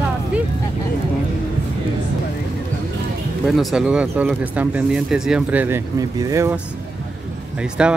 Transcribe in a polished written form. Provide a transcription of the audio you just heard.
Bueno, saludos a todos los que están pendientes siempre de mis videos. Ahí estaba.